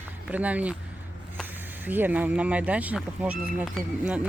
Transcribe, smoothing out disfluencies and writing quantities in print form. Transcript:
Принаймні є на майданчиках, можна знайти.